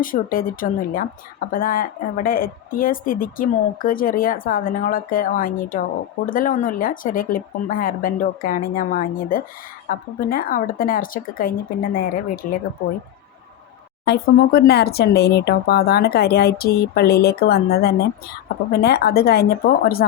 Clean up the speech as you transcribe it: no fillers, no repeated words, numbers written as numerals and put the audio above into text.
Shoot ചെയ്തിട്ടൊന്നുമില്ല. അപ്പോൾ അതാ ഇവിടെ എത്തിയ സ്ഥിതിക്ക് മോക്ക് ചെറിയ സാധനങ്ങളൊക്കെ വാങ്ങിയിട്ടോ, കൂടുതലൊന്നുമില്ല, ചെറിയ ക്ലിപ്പും ഹെയർ ബാൻഡും ഒക്കെയാണ് ഞാൻ വാങ്ങിയത്. അപ്പോൾ പിന്നെ അവിടുത്തെ നേർച്ചയൊക്കെ കഴിഞ്ഞ് പിന്നെ നേരെ വീട്ടിലേക്ക് പോയി. ഐഫമോക്കൊരു നേർച്ച ഉണ്ടായിനി കേട്ടോ. അപ്പോൾ അതാണ് കാര്യമായിട്ട് ഈ പള്ളിയിലേക്ക് വന്നത് തന്നെ. അപ്പോൾ പിന്നെ അത് കഴിഞ്ഞപ്പോൾ ഒരു